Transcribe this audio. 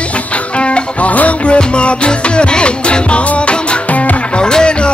A hungry mob is a hungry mob. Morena.